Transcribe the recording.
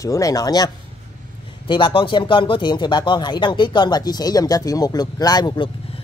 Sữa này nọ nha. Thì bà con xem kênh của Thiện thì bà con hãy đăng ký kênh và chia sẻ dùm cho Thiện một lượt like, một lượt.